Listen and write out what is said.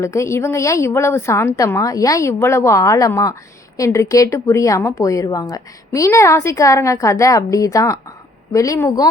இவங்க ஏன் இவ்வளவு சாந்தமா, ஏன் இவ்வளவு ஆழமா என்று கேட்டு புரியாமல் போயிடுவாங்க. மீன ராசிக்காரங்க கதை அப்படி தான். வெளிமுகம்.